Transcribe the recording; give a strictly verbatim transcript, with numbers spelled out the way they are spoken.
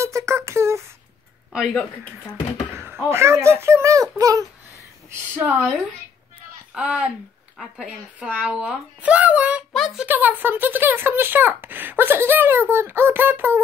The cookies. Oh, you got cookies, Kathy. Oh, yeah. How did you make them? So, um, I put in flour. Flour? Where'd you get that from? Did you get it from the shop? Was it a yellow one or a purple